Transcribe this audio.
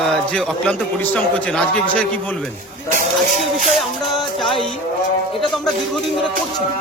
যে অক্লান্ত পরিশ্রম করছেন, আজকে বিষয়ে কি বলবেন? আজকের বিষয়ে আমরা চাই, এটা তো আমরা দীর্ঘদিন ধরে করছি।